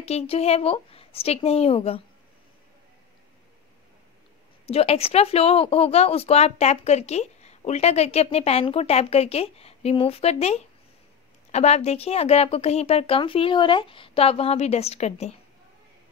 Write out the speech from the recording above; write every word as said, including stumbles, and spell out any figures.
Cake जो है वो स्टिक नहीं होगा। जो एक्स्ट्रा फ्लोर होगा उसको आप टैप करके, उल्टा करके अपने पैन को टैप करके रिमूव कर दें। अब आप देखें, अगर आपको कहीं पर कम फील हो रहा है तो आप वहाँ भी डस्ट कर दें।